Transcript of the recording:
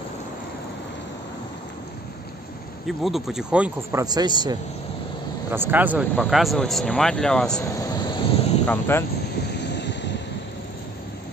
И буду потихоньку в процессе рассказывать, показывать, снимать для вас контент.